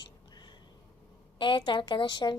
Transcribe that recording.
Evet arkadaşlar.